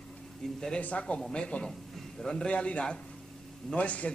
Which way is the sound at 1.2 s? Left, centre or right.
Centre.